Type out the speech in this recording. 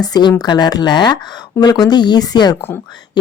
Same கலரில் உங்களுக்கு வந்து ஈஸியாக இருக்கும்.